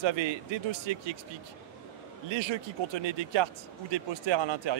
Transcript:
Vous avez des dossiers qui expliquent les jeux qui contenaient des cartes ou des posters à l'intérieur.